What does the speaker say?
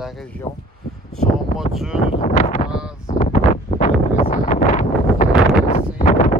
La région. Son module de base représente.